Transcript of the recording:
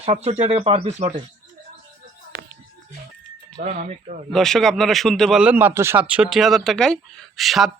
67 টাকা per piece লটে। দর্শক, আপনারা শুনতে পারলেন, মাত্র 67,000 টাকায় 7।